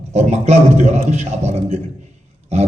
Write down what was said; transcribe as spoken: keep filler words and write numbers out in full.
ಅವ್ರ ಮಕ್ಕಳಾಗ್ಬಿಡ್ತೀವಲ್ಲ, ಅದು ಶಾಪ ನಮಗೆ. ಆ.